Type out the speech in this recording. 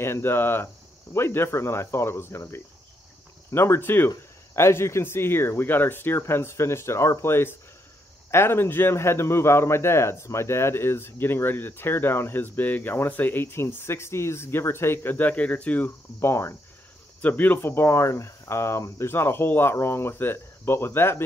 And way different than I thought it was going to be. Number two, as you can see here, we got our steer pens finished at our place. Adam and Jim had to move out of my dad's. My dad is getting ready to tear down his big, I want to say 1860s, give or take a decade or two, barn. It's a beautiful barn. There's not a whole lot wrong with it. But with that being